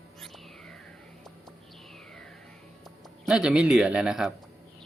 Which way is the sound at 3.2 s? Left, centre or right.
Centre.